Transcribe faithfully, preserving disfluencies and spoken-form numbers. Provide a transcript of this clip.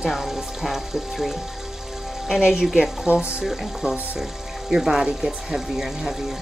Down this path with three. And as you get closer and closer, your body gets heavier and heavier.